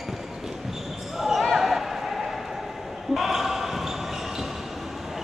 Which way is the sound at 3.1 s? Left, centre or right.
Centre.